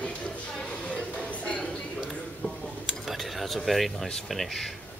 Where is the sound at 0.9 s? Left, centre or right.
Left.